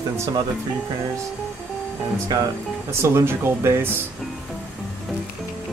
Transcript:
Than some other 3D printers, and it's got a cylindrical base.